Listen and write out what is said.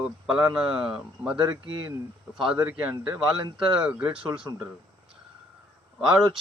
పలానా మదర్కి ఫాదర్కి అంటే వాళ్ళు ఎంత గ్రేట్ సోల్స్ ఉంటారు. వాడు.